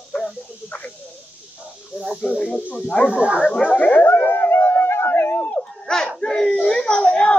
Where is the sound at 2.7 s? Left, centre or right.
Left.